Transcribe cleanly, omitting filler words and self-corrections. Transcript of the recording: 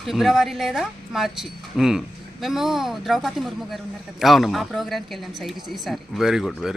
ఫిబ్రవరి లేదా మార్చి. మేము ద్రౌపది ముర్ము గారు ఉన్నారు కదా, అవునమ్మా. ఆ ప్రోగ్రామ్కి వెళ్ళాం సార్ ఈసారి. Very good, very.